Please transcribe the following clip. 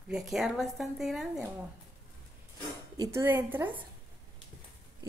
Va a quedar bastante grande, amor. Y tú entras.